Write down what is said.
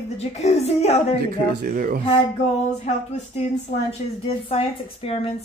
The jacuzzi. Oh, there you go. Jacuzzi, there was. Had goals, helped with students' lunches, did science experiments.